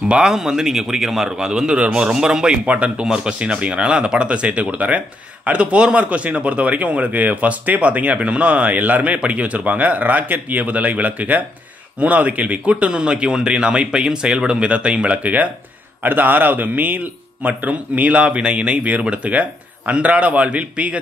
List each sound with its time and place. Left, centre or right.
0.1 s a man's voice: centre; by 15.5 s right
16.0 s speech: right